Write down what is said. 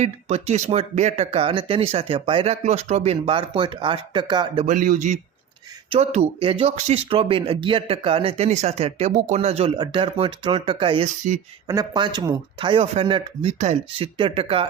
25.2% અને તેની સાથે પાયરાક્લોસ્ટ્રોબિન 12.8% WG. ચોથું એઝોક્સીસ્ટ્રોબિન 11% અને તેની સાથે ટેબુકોનાઝોલ 18.3% SC અને પાંચમું થાયોફેનેટ મિથાઇલ 70%.